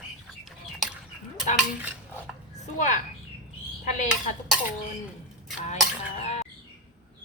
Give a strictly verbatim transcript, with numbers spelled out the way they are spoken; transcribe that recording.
ตำ ซั่ว ทะเลค่ะทุกคน ไปค่ะ